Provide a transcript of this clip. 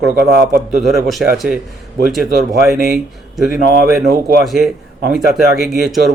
গদা পদ্ম ধরে বসে আছে। বলছে, তোর ভয় নেই, যদি নবাবের নৌকো আসে আমি তাতে আগে গিয়ে চড়ব।